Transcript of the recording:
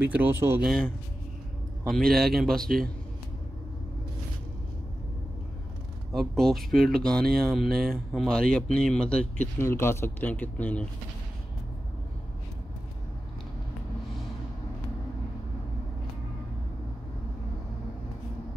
भी क्रॉस हो गए हैं, हम ही रह गए हैं बस जी। अब टॉप स्पीड लगानी है हमने, हमारी अपनी हिम्मत कितनी लगा सकते हैं कितनी नहीं।